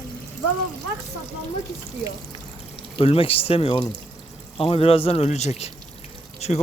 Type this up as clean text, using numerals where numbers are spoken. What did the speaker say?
Baba bak, saklanmak istiyor. Ölmek istemiyor oğlum. Ama birazdan ölecek. Çünkü